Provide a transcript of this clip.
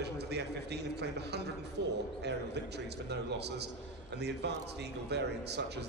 Of the F-15 have claimed 104 aerial victories for no losses, and the advanced Eagle variants such as